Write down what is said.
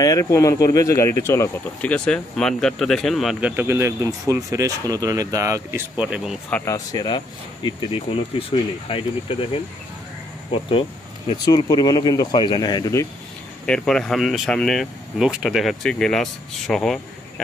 টায়ারে প্রমাণ করবে যে গাড়িটি চলা কত, ঠিক আছে। মাঠগার্ডটা দেখেন, মাঠগার্ডটা কিন্তু একদম ফুল ফ্রেশ, কোনো ধরনের দাগ স্পট এবং ফাটা সেরা ইত্যাদি কোনো কিছুই নেই। হাইড্রোলিকটা দেখেন কত, চুল পরিমাণও কিন্তু ক্ষয় যায় না হাইড্রোলিক। এরপরে সামনে লুকসটা দেখাচ্ছি, গ্লাস সহ।